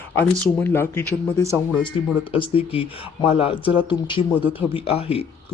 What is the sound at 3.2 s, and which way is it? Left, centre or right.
Speech, left.